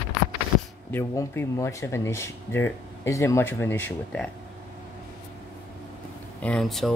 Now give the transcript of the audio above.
There won't be much of an issue. There isn't much of an issue with that. And so